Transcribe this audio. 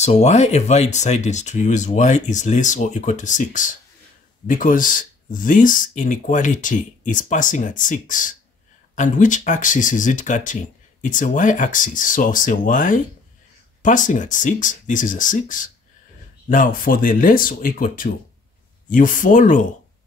So why have I decided to use y is less or equal to 6? Because this inequality is passing at 6. And which axis is it cutting? It's a y-axis. So I'll say y passing at 6. This is a 6. Now for the less or equal to, you follow